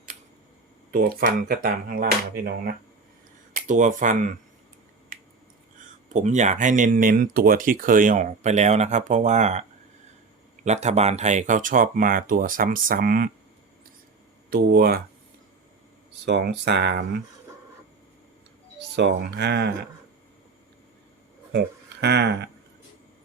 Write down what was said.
ตัวฟันก็ตามข้างล่างนะพี่น้องนะ ตัวฟัน ผมอยากให้เน้นๆตัวที่เคยออกไปแล้วนะครับ เพราะว่ารัฐบาลไทยเขาชอบมาตัวซ้ำๆตัว 23 25 65